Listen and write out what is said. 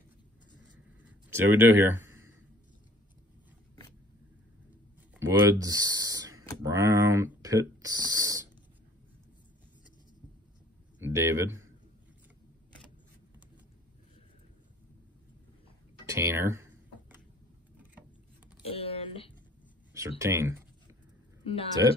See what we do here. Woods, Brown, Pitts, David, Tainer, And Surtain. That's it.